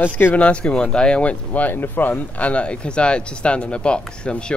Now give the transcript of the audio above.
I was scooping ice cream one day. I went right in the front, and because I had to stand in a box, 'cause I'm short.